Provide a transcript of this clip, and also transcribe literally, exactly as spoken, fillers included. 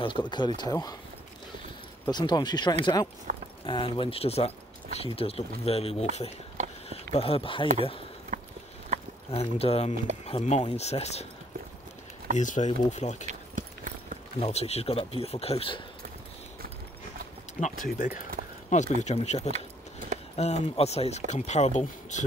Has got the curly tail, but sometimes she straightens it out, and when she does that, she does look very wolfy. But her behaviour and um, her mindset is very wolf-like. And obviously she's got that beautiful coat. Not too big, not as big as German Shepherd. Um, I'd say it's comparable to